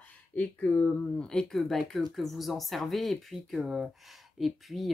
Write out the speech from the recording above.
Et que vous en servez et puis.